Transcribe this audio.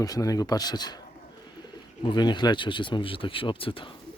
Się na niego patrzeć. Mówię, niech leci. Ojciec mówi, że to jakiś obcy, to.